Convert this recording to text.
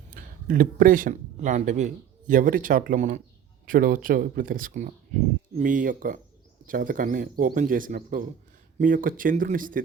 Depression లాంటివి ఎవరి చార్ట్లో మనం చూడవచ్చో ఇప్పుడు తెలుసుకుందాం. మీ యొక్క జాతకాన్ని ఓపెన్ చేసినప్పుడు మీ యొక్క చంద్రుని స్థితి.